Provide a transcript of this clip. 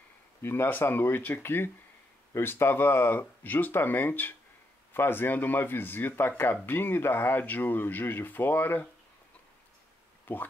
E nessa noite aqui, eu estava justamente fazendo uma visita à cabine da Rádio Juiz de Fora, porque